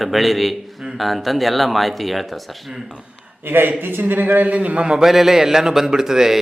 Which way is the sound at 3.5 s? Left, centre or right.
Right.